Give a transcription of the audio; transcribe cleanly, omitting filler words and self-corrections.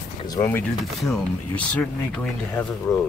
Because when we do the film, you're certainly going to have a role.